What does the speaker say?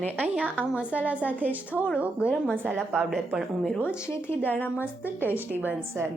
અને અહીંયા આ મસાલા સાથે જ થોડો ગરમ મસાલા પાવડર પણ ઉમેરવો, જેથી દાણા મસ્ત ટેસ્ટી બનશે.